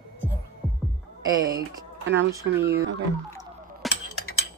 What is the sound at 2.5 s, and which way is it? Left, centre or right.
Speech, centre.